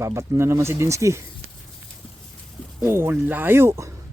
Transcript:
Babato na naman si Dinsky. Oh, ang layo.